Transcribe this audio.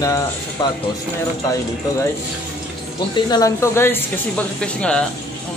Na sapatos, meron tayo dito guys. Kunti na lang to guys, kasi bagkus nga.